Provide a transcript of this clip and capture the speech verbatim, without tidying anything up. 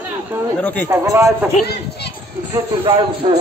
Okay.